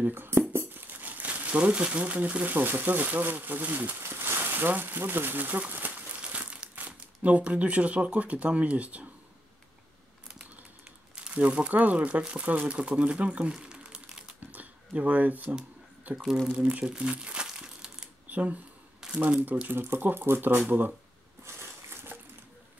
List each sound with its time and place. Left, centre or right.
0.1 s a sound: right
0.8 s speech: right
3.9 s speech: right
6.2 s speech: right
11.1 s speech: right
15.0 s speech: right
16.9 s speech: right
17.5 s crushing: centre
18.3 s speech: right
18.9 s crumpling: centre
19.4 s speech: right
19.7 s speech: right